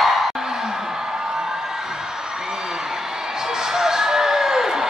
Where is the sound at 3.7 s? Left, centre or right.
Centre.